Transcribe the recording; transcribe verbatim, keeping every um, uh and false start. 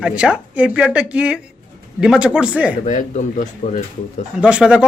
আচ্ছা, এই পেয়ারটা কি ডিমাচা করছে? এটা ভাই একদম দশ পরের কবুতর। দশ ফেদা।